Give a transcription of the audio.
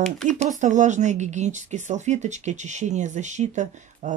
И просто влажные гигиенические салфеточки, очищение, защита.